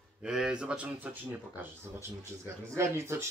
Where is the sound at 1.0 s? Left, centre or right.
Right.